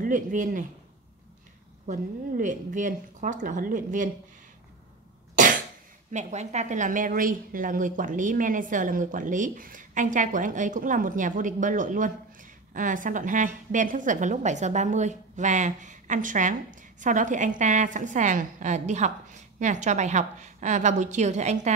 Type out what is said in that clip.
Luyện viên này. Huấn luyện viên, coach là huấn luyện viên. Mẹ của anh ta tên là Mary, là người quản lý, manager là người quản lý. Anh trai của anh ấy cũng là một nhà vô địch bơi lội luôn. Sang đoạn 2, Ben thức dậy vào lúc 7 giờ 30 và ăn sáng. Sau đó thì anh ta sẵn sàng đi học nha, cho bài học. Và buổi chiều thì anh ta.